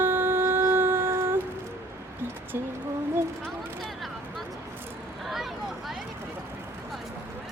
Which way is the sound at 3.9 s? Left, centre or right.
Centre.